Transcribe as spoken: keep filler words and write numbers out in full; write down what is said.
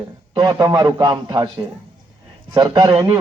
તો તમારું કામ થશે. સરકાર એની.